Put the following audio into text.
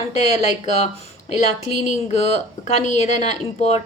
అంటే లైక్ ఇలా క్లీనింగ్ కానీ ఏదైనా.